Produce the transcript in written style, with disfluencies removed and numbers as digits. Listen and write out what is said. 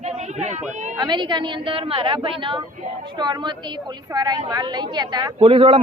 અમેરિકાની અંદર મારા ભાઈનો સ્ટોરમાંથી પોલીસવાળા માલ લઈ ગયા હતા. પોલીસવાળા.